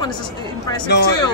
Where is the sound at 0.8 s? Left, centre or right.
Left.